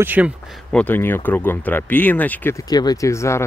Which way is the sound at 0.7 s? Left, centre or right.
Centre.